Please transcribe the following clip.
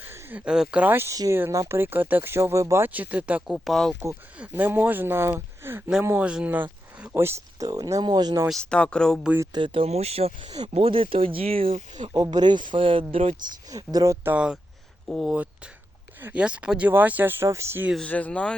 Краще, наприклад, якщо ви бачите таку палку, не можна ось так робити, тому що буде тоді обрив дрота. От. Я сподіваюся, що всі вже знають.